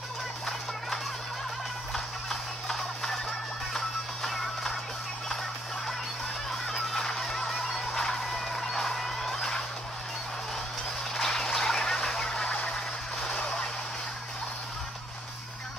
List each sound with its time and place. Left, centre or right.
2.2 s music: centre
7.0 s music: centre
11.1 s a sound: centre
13.3 s vehicle: left